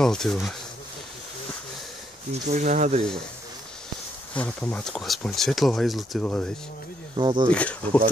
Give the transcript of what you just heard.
Ty vole. Tím to možná hadry, vole. Má na památku aspoň světlo v hajzlu, ty vole, viď? No to Ty krávo.